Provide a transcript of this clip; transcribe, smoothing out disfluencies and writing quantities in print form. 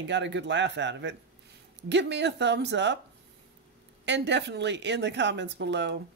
And got a good laugh out of it, give me a thumbs up, and definitely in the comments below,